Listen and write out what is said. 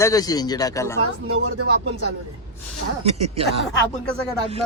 कशी यांची टाकायला? पाच नवरदेव आपण चालवले. आपण कसं काय टाकणार?